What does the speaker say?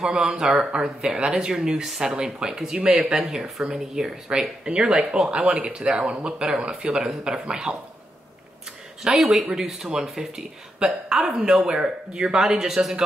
Hormones are there. That is your new settling point, because you may have been here for many years, right? And you're like, oh, I want to get to there. I want to look better. I want to feel better. This is better for my health. So now you weight reduce to 150, but out of nowhere, your body just doesn't go,